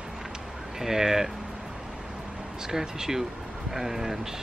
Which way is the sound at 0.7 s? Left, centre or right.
Centre.